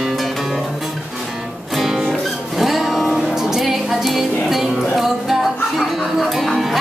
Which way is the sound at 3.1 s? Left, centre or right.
Centre.